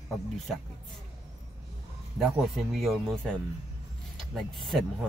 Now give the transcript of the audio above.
Of these sockets. That costing me almost like 700.